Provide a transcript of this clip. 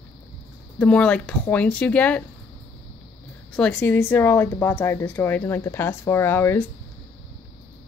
the more like points you get. So like, see, these are all like the bots I've destroyed in like the past 4 hours.